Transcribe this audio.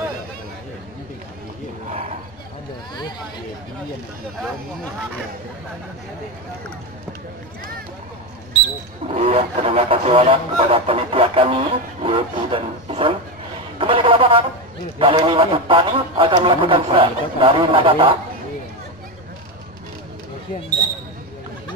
Iya, terima kasih banyak kepada panitia kami, Yeti dan Isen. Kembali ke lapangan. Kali ini masih Pani akan melakukan serve dari Nagata.